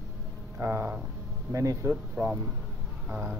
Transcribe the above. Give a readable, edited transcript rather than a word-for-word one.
Many flute from.